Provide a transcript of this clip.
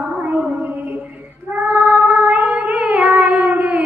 आएंगे, राम आएंगे आएंगे।